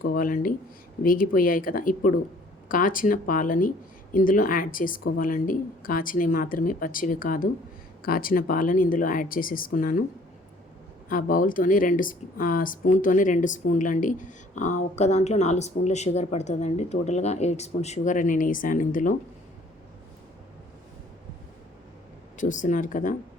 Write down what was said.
కోవాలండి. వేగిపోయాయి కదా. ఇప్పుడు కాచిన పాలని ఇందులో యాడ్ చేసుకోవాలండి. కాచినవి మాత్రమే, పచ్చివి కాదు. కాచిన పాలని ఇందులో యాడ్ చేసేసుకున్నాను. ఆ బౌల్తోని ఆ స్పూన్తోని 2 స్పూన్లు అండి. ఒక్క దాంట్లో 4 స్పూన్ల షుగర్ పడుతుందండి. టోటల్గా 8 స్పూన్ షుగర్ నేను వేసాను ఇందులో. చూస్తున్నారు కదా.